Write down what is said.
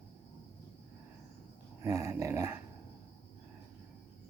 เนี่ยนะ